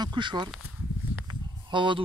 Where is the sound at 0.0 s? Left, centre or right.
Centre.